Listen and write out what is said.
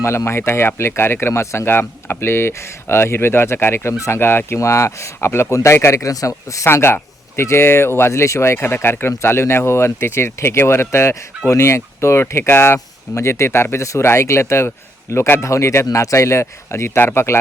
तुम्हाला माहीत आहे, आपले कार्यक्रमात सांगा, आपले हिरवेदेवाचा कार्यक्रम सांगा किंवा आपला कोणताही कार्यक्रम सांगा, त्याचे वाजल्याशिवाय एखादा कार्यक्रम चालू नाही हो. आणि त्याचे ठेकेवर तर कोणी तो ठेका म्हणजे ते तारपेचा सूर ऐकलं तर लोकात धावून येतात नाचायला आणि तारपा.